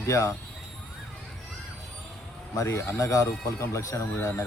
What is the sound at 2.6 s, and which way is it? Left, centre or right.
Speech, left.